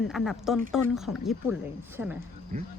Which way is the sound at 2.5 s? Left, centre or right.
Centre.